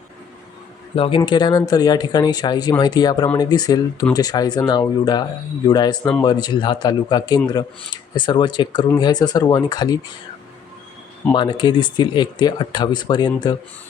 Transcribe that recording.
Log in केल्यानंतर या ठिकाणी शाळेची माहिती याप्रमाणे दिसेल. तुमच्या शाळेचं नाव, UDISE number, जिल्हा, तालुका, केंद्र हे सर्व चेक करून घ्यायचं सर्व. आणि खाली मानके दिसतील 1 ते 28पर्यंत.